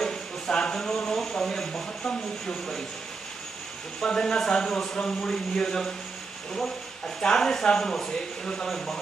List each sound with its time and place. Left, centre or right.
0.0 s a sound: centre
4.0 s speech: centre
7.2 s speech: centre